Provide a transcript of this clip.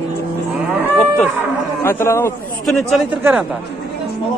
30. Aytiladi, suti necha litr garantiya?